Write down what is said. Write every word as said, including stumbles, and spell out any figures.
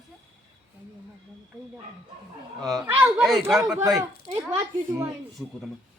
અ, એ ગણપતભાઈ. એક વાત કીધું હોય. શું કહું તમે?